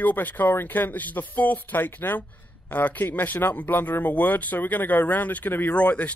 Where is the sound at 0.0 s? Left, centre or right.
Left.